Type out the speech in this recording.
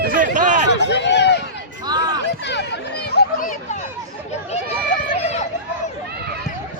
Біжи, дай!